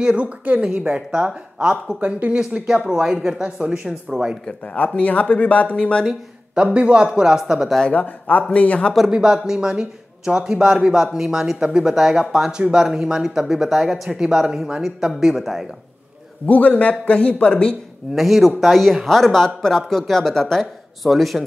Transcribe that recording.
ये रुक के नहीं बैठता, आपको कंटिन्यूअसली क्या प्रोवाइड करता है, सॉल्यूशंस प्रोवाइड करता है। आपने यहां पे भी बात नहीं मानी तब भी वो आपको रास्ता बताएगा, आपने यहां पर भी बात नहीं मानी, चौथी बार भी बात नहीं मानी तब भी बताएगा, पांचवी बार नहीं मानी तब भी बताएगा, छठी बार नहीं मानी तब भी बताएगा। गूगल मैप कहीं पर भी नहीं रुकता, ये हर बात पर आपको क्या बताता है, सॉल्यूशन।